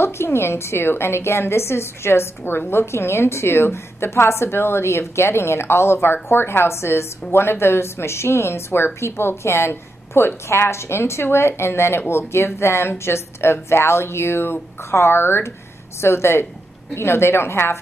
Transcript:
Looking into, and again, this is just, we're looking into the possibility of getting in all of our courthouses one of those machines where people can put cash into it and then it will give them just a value card so that, you know, they don't have